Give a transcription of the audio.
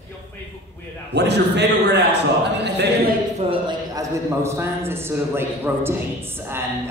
What is your favorite Weird Al song? I mean, I feel like as with most fans, it sort of like rotates, and